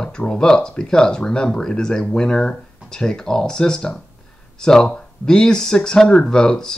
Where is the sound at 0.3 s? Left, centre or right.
Centre.